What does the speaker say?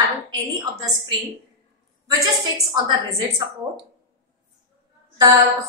Having any of the spring which is fixed on the rigid support. The